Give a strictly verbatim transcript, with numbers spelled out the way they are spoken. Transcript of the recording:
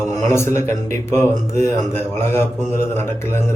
அவங்க மனசில் கண்டிப்பாக வந்து அந்த வளகாப்புங்கிறது நடக்கலைங்கிற.